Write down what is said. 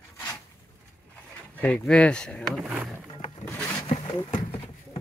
Take this out.